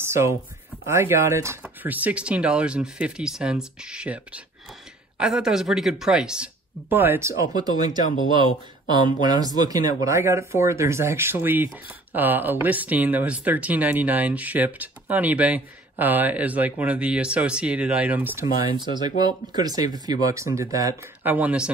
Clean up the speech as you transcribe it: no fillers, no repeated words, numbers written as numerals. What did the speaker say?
So I got it for $16.50 shipped. I thought that was a pretty good price, but I'll put the link down below. When I was looking at what I got it for, there's actually a listing that was $13.99 shipped on eBay as like one of the associated items to mine. So I was like, well, could have saved a few bucks and did that. I won this in